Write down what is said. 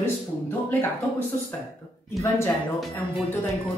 Spunto legato a questo step. Il Vangelo è un volto da incontrare.